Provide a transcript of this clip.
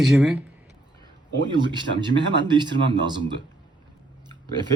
Mi? 10 yıllık işlemcimi hemen değiştirmem lazımdı.